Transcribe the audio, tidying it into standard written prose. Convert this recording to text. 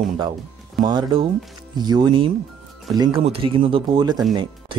ഉണ്ടാവും. മാറിടവും യോനിയും ലിംഗം ഉദ്ധരിക്കുന്നത് പോലെ തന്നെ.